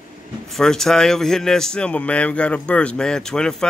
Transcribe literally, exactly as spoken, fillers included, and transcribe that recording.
First time ever hitting that symbol, man. We got a burst, man. twenty-five.